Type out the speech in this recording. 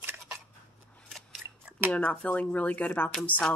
You know, not feeling really good about themselves.